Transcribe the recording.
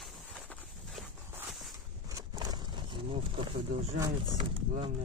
Зимовка продолжается. Главное.